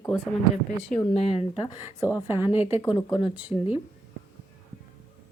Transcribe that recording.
కోసం అని చెప్పేసి ఉన్నాయంట. సో ఆ ఫ్యాన్ అయితే కొనుక్కొని వచ్చింది.